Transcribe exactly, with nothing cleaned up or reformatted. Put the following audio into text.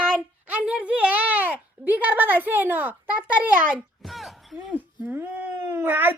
আইন আইনের জি এ বিগার বাজাইছে ন, তাড়াতাড়ি আইন। হুম, আই.